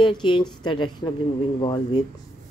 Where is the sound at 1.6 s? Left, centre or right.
Centre.